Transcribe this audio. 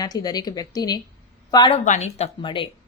દરેક વ્યક્તિને ફાળવવાની તક મળે.